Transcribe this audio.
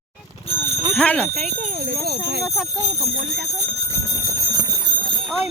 હાલો. બોલતા.